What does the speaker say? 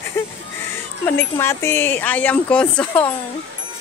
Menikmati ayam gosong.